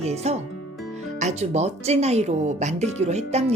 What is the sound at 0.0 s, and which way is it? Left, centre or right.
Speech, right.